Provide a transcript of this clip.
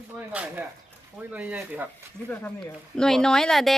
หน่วยหน่อยแท้โอ้ยหน่วยใหญ่สิครับ นี่จะทำนี่ครับ หน่วยน้อยละแด